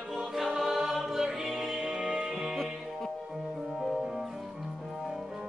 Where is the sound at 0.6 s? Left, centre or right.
Centre.